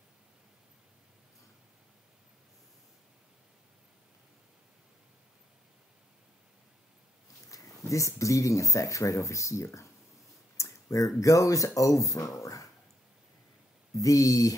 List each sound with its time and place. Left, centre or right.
7.4 s speech: left
10.6 s a sound: left
11.1 s speech: left
14.0 s speech: left